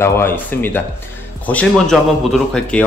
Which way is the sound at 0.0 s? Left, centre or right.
Centre.